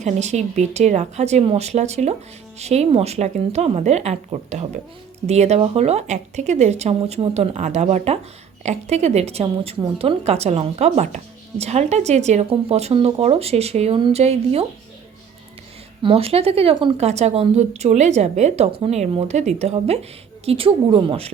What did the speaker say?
এখানে সেই বেটে রাখা যে মশলা ছিল সেই মশলা কিন্তু আমাদের অ্যাড করতে হবে। দিয়ে দেওয়া হলো 1 থেকে 1.5 চামচ মতন আদা বাটা, 1 থেকে 1.5 চামচ মতন কাঁচা লঙ্কা বাটা। ঝালটা যে যেরকম পছন্দ করো সে সেই অনুযায়ী দিও। মশলা থেকে যখন কাঁচা গন্ধ চলে যাবে তখন এর মধ্যে দিতে হবে কিছু গুঁড়ো মশলা।